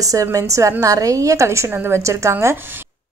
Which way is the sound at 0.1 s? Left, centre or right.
Right.